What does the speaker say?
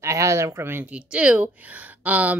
I highly recommend you do.